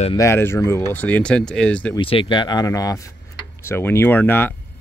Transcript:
Then that is removable. So the intent is that we take that on and off. So when you are not